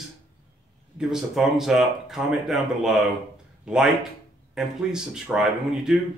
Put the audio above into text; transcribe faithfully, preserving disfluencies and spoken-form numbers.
Give us a thumbs up, comment down below, like, and please subscribe. And when you do,